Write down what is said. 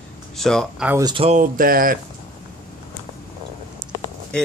So I was told that it